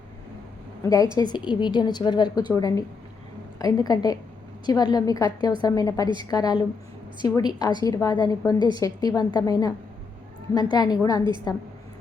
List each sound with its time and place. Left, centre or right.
1.0 s a woman's voice: centre
1.3 s a woman's voice: centre